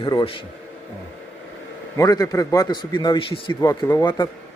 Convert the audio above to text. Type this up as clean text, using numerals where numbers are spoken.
Гроші. О. Можете придбати собі навіть 6,2 кВт.